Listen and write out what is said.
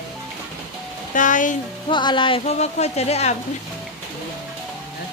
ตายเพราะอะไร เพราะว่าค่อยจะได้อาบ